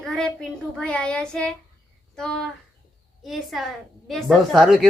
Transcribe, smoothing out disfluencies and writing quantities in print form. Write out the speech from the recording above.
ઘરે પિન્ટુભાઈ આવ્યા છે, તો એ બે બહુ સારું.